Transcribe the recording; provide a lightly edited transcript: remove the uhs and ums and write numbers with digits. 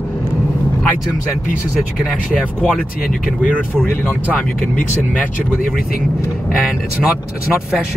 items and pieces that you can actually have quality and you can wear it for a really long time. You can mix and match it with everything, and it's not fashion.